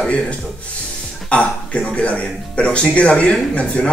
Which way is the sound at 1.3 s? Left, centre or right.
Left.